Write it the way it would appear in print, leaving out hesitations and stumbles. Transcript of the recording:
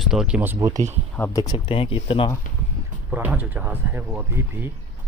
इस दौर की मजबूती आप देख सकते हैं कि इतना पुराना जो जहाज़ है वो अभी भी।